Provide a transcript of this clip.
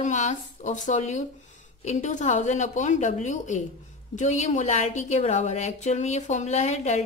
Mass of solute into 1000 upon WA, जो ये molarity के बराबर है। एक्चुअल में ये फॉर्मूला है।